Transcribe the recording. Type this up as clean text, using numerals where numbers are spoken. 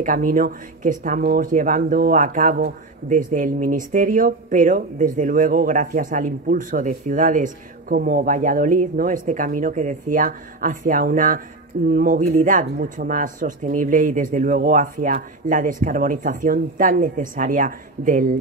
Camino que estamos llevando a cabo desde el Ministerio, pero desde luego gracias al impulso de ciudades como Valladolid, ¿no? Este camino que decía hacia una movilidad mucho más sostenible y desde luego hacia la descarbonización tan necesaria del